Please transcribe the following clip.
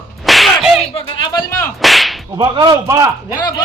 લાકડી પકડ. આ બાજુમાં. ઊભા કરો, ઊભા. બરાબર.